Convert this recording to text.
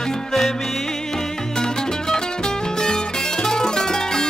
De mí.